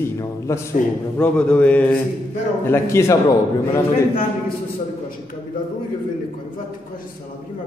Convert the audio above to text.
Là sopra, proprio dove... Sì, però nella chiesa proprio, me l'hanno detto. 30 anni che sono stato qua, ci è capitato lui che venne qua, infatti qua c'è sta la prima.